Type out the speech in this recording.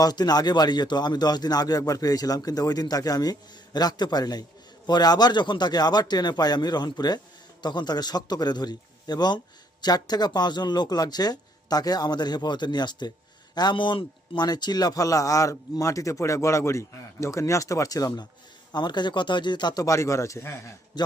10 দিন আগে বাড়ি যেত, আমি 10 দিন আগে একবার পেয়েছিলাম, কিন্তু ওই দিন তাকে আমি রাখতে পারি নাই। পরে আবার যখন তাকে আবার ট্রেনে পাই আমি রহনপুরে, তখন তাকে শক্ত করে ধরি এবং 4 থেকে 5 জন লোক লাগছে তাকে আমাদের হেফাজতে নিয়ে আসতে। এমন মানে চিল্লা ফাল্লা আর মাটিতে পড়ে গড়াগড়ি, যে ওকে নিয়ে আসতে পারছিলাম না। আমার কাছে কথা হয়েছে যে তার তো বাড়ি ঘর আছে।